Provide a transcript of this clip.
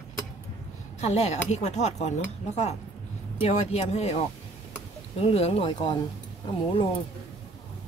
ขั้นแรกเอาพริกมาทอดก่อนเนาะแล้วก็ เจียวกระเทียมให้ออก เหลืองๆหน่อยก่อนเอาหมูลง